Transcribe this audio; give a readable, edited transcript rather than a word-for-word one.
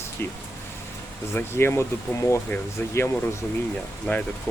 Взаємодопомоги, взаєморозуміння, знаєте, такого.